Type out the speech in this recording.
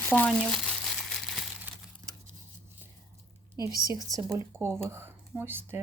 Тюльпанів і всіх цибулькових. Ось теж.